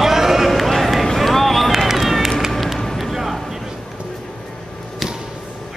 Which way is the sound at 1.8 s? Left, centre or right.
Centre.